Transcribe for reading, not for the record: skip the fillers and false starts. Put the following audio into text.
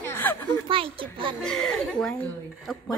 Quay chụp hình. Quay, Út quay.